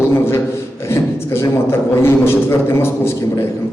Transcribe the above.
Коли ми вже, скажімо так, воюємо з четвертим московським рейхом.